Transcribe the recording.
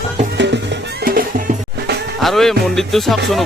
আৰু এই মন্দিৰটো চাওকচোন।